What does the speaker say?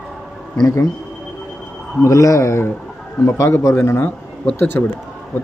வணக்கம். முதல்ல நம்ம பார்க்க போகிறது என்னென்னா ஒத்தச்சவடு.